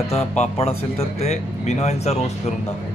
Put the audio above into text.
आता पापड असेल तर ते बिना ऑइलचा रोस्ट करून दाखव.